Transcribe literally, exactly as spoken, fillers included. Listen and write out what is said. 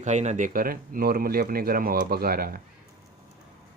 दिखाई ना देकर नॉर्मली अपनी गर्म हवा भगा रहा है।